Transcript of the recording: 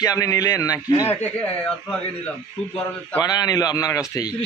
কি আপনি নিলেন নাকি? হ্যাঁ, অল্প আগে নিলাম, খুব গরমের। ক টাকা নিল আপনার কাছ থেকে?